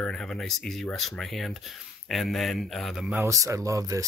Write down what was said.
And have a nice easy rest for my hand. And then the mouse, I love this.